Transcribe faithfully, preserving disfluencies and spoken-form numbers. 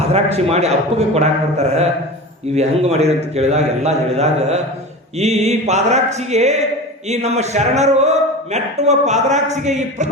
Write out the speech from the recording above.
ಪಾದರಾಕ್ಷಿ ಮಾಡಿ ಅಪ್ಪಗೆ ಕೊಡಾಕ್ ಬರ್ತಾರ. ಇವು ಹೆಂಗೆ ಮಾಡಿರಿ ಅಂತ ಕೇಳಿದಾಗ ಎಲ್ಲ ಹೇಳಿದಾಗ, ಈ ಪಾದರಾಕ್ಷಿಗೆ ಈ ನಮ್ಮ ಶರಣರು ಮೆಟ್ಟುವ ಪಾದರಾಕ್ಷಿಗೆ ಈ.